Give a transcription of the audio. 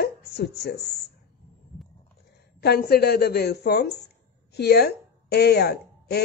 Switches. Consider the waveforms. Here AR.